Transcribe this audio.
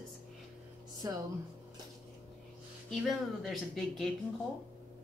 So even though there's a big gaping hole,